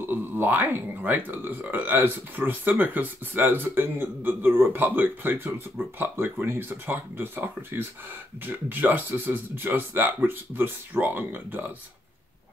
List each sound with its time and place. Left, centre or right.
0.0 s speech: right